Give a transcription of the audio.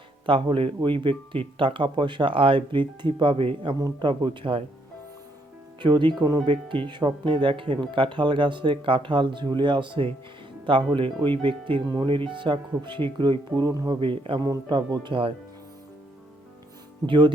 তাহলে ওই ব্যক্তির টাকা পয়সা আয় বৃদ্ধি পাবে এমনটা বোঝায়। যদি কোনো ব্যক্তি স্বপ্নে দেখেন কাঁঠাল গাছে কাঁঠাল ঝুলে আছে, তাহলে ওই ব্যক্তির মনের ইচ্ছা খুব শীঘ্রই পূরণ হবে এমনটা বোঝায়। যদি।